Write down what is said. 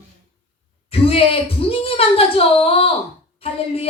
교회 분위기 망가져. 할렐루야.